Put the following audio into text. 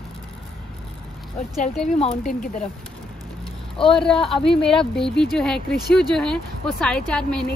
और चलते भी माउंटेन की तरफ। और अभी मेरा बेबी जो है, कृषि जो है, वो 4.5 महीने।